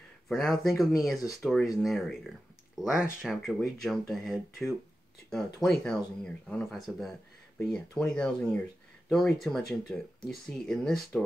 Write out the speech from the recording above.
For now, think of me as the story's narrator. Last chapter, we jumped ahead to 20,000 years. I don't know if I said that, but yeah, 20,000 years. Don't read too much into it. You see, in this story,